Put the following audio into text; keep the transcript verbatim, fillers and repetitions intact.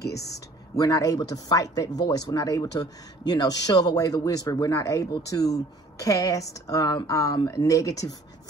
We're not able to fight that voice. We're not able to, you know, shove away the whisper. We're not able to cast um, um, negative